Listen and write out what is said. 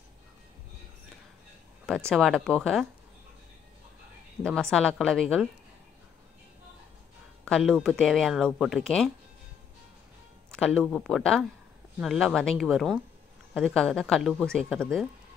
பச்சை வாடை போக இந்த மசாலா கலவைகள், கல் உப்பு தேவையான அளவு போட்டிருக்கேன். கல் உப்பு போட்டால் நல்லா வதங்கி வரும், அதுக்காக தான் கல் உப்பு சேர்க்குறது.